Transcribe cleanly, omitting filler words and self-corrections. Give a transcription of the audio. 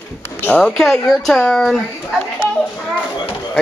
Okay, your turn. Okay.